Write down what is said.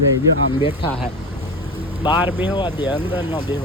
જો આમ બેઠા હે, બહાર બેહવા દે, અંદર ન બેહવા.